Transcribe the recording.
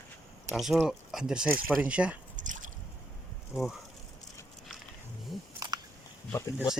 Kaso, undersize pa rin siya. Oh. Batik.